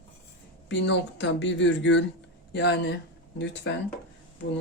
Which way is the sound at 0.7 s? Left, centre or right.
Left.